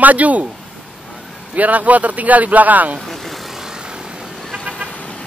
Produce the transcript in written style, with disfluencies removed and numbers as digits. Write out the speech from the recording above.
Maju. Biar anak buah tertinggal di belakang.